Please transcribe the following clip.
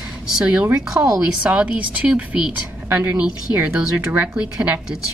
So you'll recall we saw these tube feet underneath here. Those are directly connected to